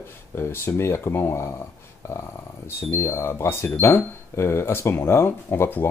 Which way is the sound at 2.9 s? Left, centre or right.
Left.